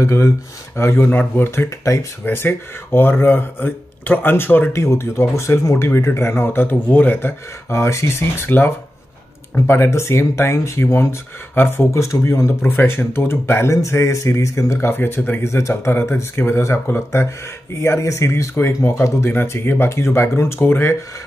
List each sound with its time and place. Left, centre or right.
0.0 s speech: left
8.5 s speech: left